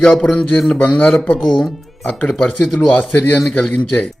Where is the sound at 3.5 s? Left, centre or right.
Centre.